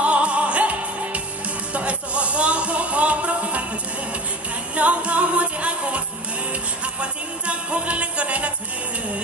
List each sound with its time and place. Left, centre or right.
0.0 s music: right
1.7 s a sound: right
4.7 s music: right